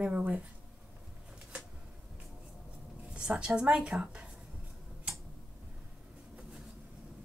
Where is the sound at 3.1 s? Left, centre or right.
Centre.